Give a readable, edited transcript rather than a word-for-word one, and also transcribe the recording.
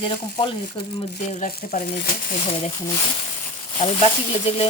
যেরকম পলিথিনের মধ্যে রাখতে পারেন, এই যে এভাবে দেখেন, এই যে আমি বাকিগুলো যেগুলো।